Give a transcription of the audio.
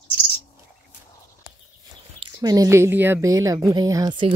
मैंने ले लिया बेल, अब मैं यहाँ से।